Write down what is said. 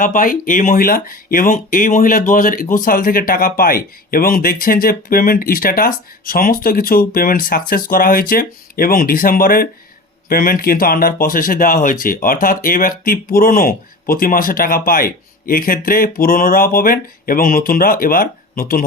পায় এই মহিলা এবং এই মহিলা 2021 সাল থেকে টাকা পায় এবং দেখছেন যে পেমেন্ট স্ট্যাটাস সমস্ত কিছু পেমেন্ট সাকসেস করা হয়েছে এবং ডিসেম্বরের পেমেন্ট কিন্তু আন্ডার প্রসেসে দেওয়া হয়েছে। অর্থাৎ এই ব্যক্তি পুরনো প্রতি মাসে টাকা পায়, এক্ষেত্রে পুরনোরাও পাবেন এবং নতুনরাও এবার নতুন।